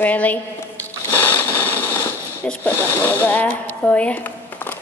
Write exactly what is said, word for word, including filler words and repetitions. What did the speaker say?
Really. Just put that more there for you.